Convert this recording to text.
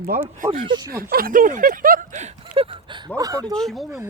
날파리 씨발 지 몸에 날파리 지 몸에.